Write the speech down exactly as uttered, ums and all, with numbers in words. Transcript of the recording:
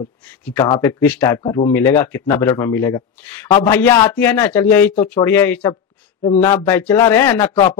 कि कहाँ पे किस टाइप का रूम मिलेगा, कितना बजट में मिलेगा। अब भैया आती है ना, चलिए ये तो छोड़िए, ये सब ना बैचलर है ना कपल।